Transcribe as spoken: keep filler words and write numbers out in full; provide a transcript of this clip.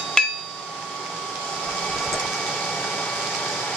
(no speech)